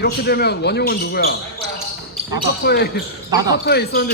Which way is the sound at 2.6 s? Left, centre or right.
Left.